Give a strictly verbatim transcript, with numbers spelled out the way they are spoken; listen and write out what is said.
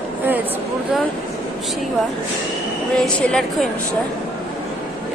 Evet, buradan şey var. Buraya şeyler koymuşlar.